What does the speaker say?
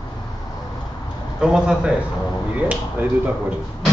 ¿Cómo se hace eso, Miguel? Ahí tú te acuerdas.